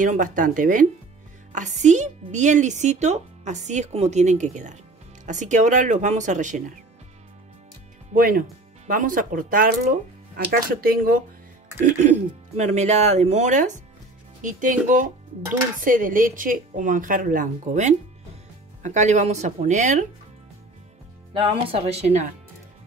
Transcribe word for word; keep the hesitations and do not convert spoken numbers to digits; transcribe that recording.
Bastante, ¿ven? Así, bien lisito, así es como tienen que quedar. Así que ahora los vamos a rellenar. Bueno, vamos a cortarlo. Acá yo tengo mermelada de moras y tengo dulce de leche o manjar blanco, ¿ven? Acá le vamos a poner, la vamos a rellenar.